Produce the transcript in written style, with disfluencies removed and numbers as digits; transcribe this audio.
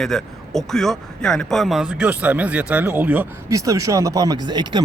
Okuyor. Yani parmağınızı göstermeniz yeterli oluyor. Biz tabii şu anda parmak izi ekleme.